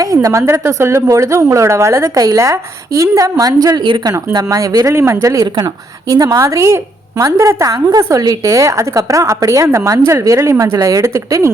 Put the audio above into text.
இந்த மந்திரத்தை சொல்லும் பொழுது உங்களோட வலது கையில் இந்த மஞ்சள் இருக்கணும், இந்த விரலி மஞ்சள் இருக்கணும். இந்த மாதிரி மந்திரத்தை அங்கே சொல்லிட்டு அதுக்கப்புறம் அப்படியே அந்த மஞ்சள் விரலி மஞ்சளை எடுத்துக்கிட்டு நீங்கள்